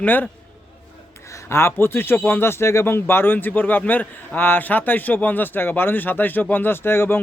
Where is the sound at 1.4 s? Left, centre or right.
Left.